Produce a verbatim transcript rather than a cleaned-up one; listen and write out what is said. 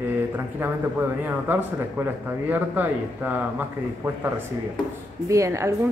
Eh, tranquilamente puede venir a anotarse, la escuela está abierta y está más que dispuesta a recibirlos. Bien, ¿algún